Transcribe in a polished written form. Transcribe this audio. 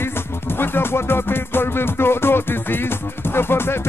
With the one that mingle with no disease. Never met.